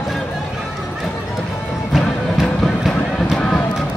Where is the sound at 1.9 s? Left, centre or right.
Centre.